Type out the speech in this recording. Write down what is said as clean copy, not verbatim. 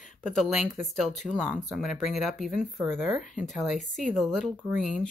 But the length is still too long, so I'm going to bring it up even further until I see the little green.